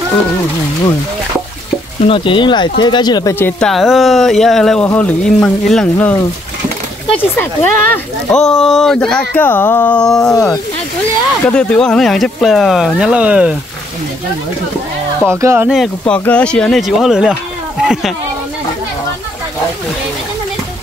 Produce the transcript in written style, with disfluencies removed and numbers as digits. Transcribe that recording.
Nó chỉ lại thế cái gì là phải chế ta ơ, giờ là họ lưỡi măng ít lần thôi. Có chỉ sạch quá. Ô, chắc cái cái từ từ hàng này chấp là nhá lơ. Bỏ cái này, bỏ cái xe này chỉ có lửa liền.